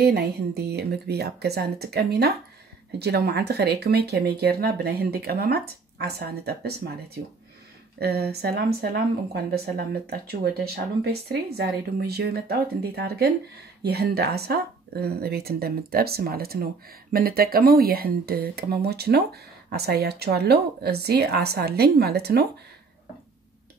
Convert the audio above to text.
ናይ ህንዲ ምግቢ ኣብ ገዛ ንጥቀም ኢና። ሕጂ ሎማዓንቲ ከርእየኩመይ ከመይ ጌርና ብናይ ህንዲ ቀመማት ዓሳ ንጠብስ ማለት እዩ። ሰላም ሰላም፣ እንኳን በሰላም መጣችሁ ወደ ሻሎም ፔስትሪ። ዛሬ ደግሞ ይዤው የመጣሁት እንዴት አድርገን የህንድ አሳ ቤት እንደምንጠብስ ማለት ነው። የምንጠቀመው የህንድ ቅመሞች ነው፣ አሳያችኋለሁ። እዚህ አሳ አለኝ ማለት ነው።